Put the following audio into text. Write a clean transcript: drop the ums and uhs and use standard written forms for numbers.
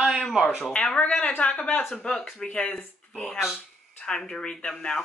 I am Marshall. And we're going to talk about some books because we have time to read them now.